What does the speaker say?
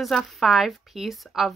This is a 5-piece of